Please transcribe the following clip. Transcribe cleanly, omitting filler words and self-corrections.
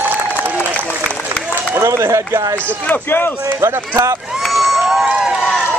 Right over the head, guys. Girls. Right up top.